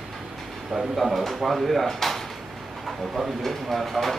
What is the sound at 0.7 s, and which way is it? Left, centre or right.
Speech, right.